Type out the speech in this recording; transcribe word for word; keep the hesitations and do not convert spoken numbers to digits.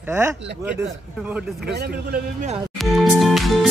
है? वो डिस, वो डिस्गस्टिंग। बिल्कुल अभी।